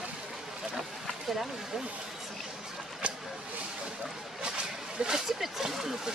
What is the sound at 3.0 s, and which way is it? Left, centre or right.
Vehicle, right.